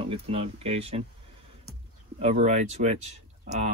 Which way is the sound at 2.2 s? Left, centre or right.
Right.